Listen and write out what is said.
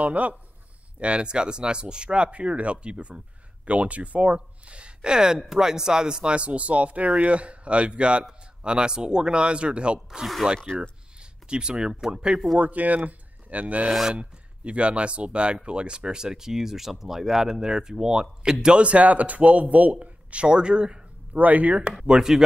On up, and it's got this nice little strap here to help keep it from going too far. And right inside this nice little soft area, you've got a nice little organizer to help keep some of your important paperwork in. And then you've got a nice little bag to put like a spare set of keys or something like that in there if you want. It does have a 12-volt charger right here, but if you've